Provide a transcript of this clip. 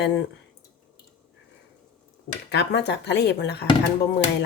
กลับมาจากทะเลพุ่นล่ะค่ะ คันบ่เมื่อย